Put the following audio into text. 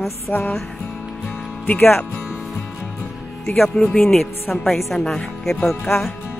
Masa 30 minit sampai sana cable car.